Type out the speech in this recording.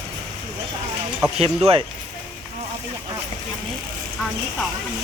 หรือว่าจะเอาอันนี้ เอาเค็มด้วย เอาไปอย่างเอาอันนี้เอาอันนี้สองอันนี้